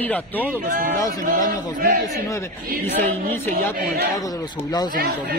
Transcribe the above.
A todos los jubilados en el año 2019 y se inicie ya con el pago de los jubilados en el 2019.